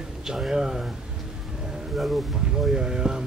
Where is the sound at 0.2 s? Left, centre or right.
Centre.